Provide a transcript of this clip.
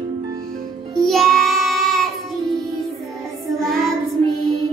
Yes, Jesus loves me.